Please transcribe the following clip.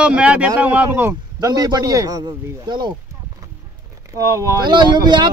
मैं देता हूँ आपको, दंदी पड़िए। चलो। चलो, यूं भी आप।